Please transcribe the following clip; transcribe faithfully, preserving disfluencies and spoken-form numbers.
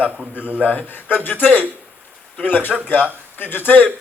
दाखवून दिलेलं आहे. कारण जिथे तुम्ही लक्षात घ्या की जिथे.